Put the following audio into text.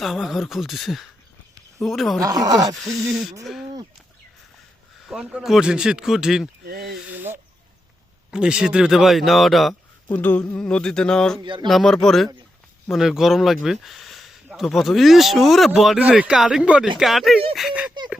তামা ঘর খুলতেছে। ওরে বাবা, কি কঠিন শীত, কঠিন এই শীতের ভিতরে ভাই নাওয়াটা, কিন্তু নদীতে নামার পরে মানে গরম লাগবে। তো প্রথম ইস, ওরে বডি রে, cutting body cutting.